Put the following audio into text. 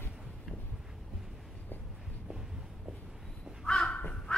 (no speech)